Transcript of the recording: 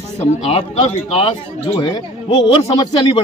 आपका विकास जो है वो और समस्या नहीं बढ़।